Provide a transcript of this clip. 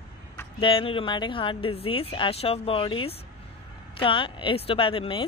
Then rheumatic heart disease, Aschoff bodies का histopath image.